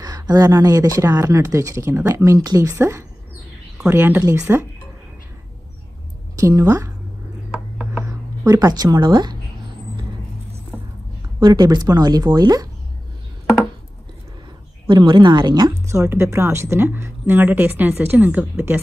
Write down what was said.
അത് കാരണമാണ് ഏകദേശം ഒരു 6 എടുത്ത് വെച്ചിരിക്കുന്നത്. Mint leaves, coriander leaves, quinoa, ഒരു പച്ചമുളക്, ഒരു table spoon olive oil, ഒരു മുറി നാരങ്ങ, സോൾട്ടും പെപ്പറും ആവശ്യത്തിന് നിങ്ങളുടെ ടേസ്റ്റിനനുസരിച്ച് നിങ്ങൾക്ക് വ്യത്യാസം.